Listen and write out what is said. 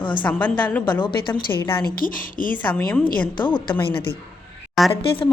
సంబంధాలను బలోపేతం చేయడానికి ఈ సమయం ఎంతో ఉత్తమమైనది. భారతదేశ.